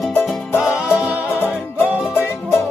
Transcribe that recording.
I'm going home.